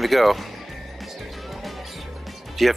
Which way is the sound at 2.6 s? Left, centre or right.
Centre.